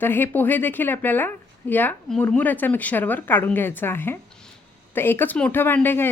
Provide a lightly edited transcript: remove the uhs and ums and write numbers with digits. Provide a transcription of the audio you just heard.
तर हे पोहे देखील आपल्याला या मुरमुऱ्याच्या मिक्सरवर काढून घ्यायचं आहे. तर एकच मोठं भांडे घ्यायचं.